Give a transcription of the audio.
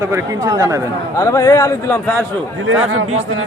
করে কিনছেন জানাবেন। আরে ভাই, এই আলু দিলাম 400, 420 30।